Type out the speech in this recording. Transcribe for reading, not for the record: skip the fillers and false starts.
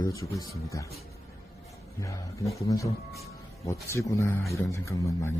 보여주고 있습니다. 이야, 그냥 보면서 멋지구나 이런 생각만 많이.